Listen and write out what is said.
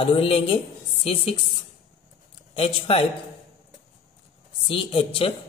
Toluene लेंगे C6H5 CH।